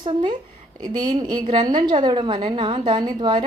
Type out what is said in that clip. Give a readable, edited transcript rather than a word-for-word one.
ఈ గ్రంథం చదవడం వలన దాని ద్వారా.